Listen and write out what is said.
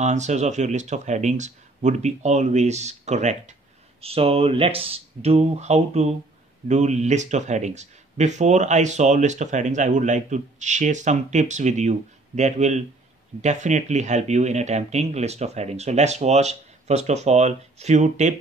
Answers of your list of headings would be always correct. So let's do how to do list of headings. Before I solve list of headings, I would like to share some tips with you that will definitely help you in attempting list of headings. So let's watch first of all few tips.